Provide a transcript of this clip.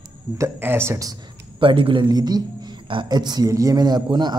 The acids, particularly the HCl। ये मैंने आपको ना।